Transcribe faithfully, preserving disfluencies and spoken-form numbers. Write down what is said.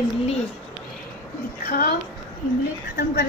इमली दिखाओ, इमली खत्म कर।